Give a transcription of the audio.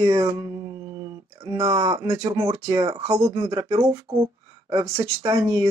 На натюрморте холодную драпировку в сочетании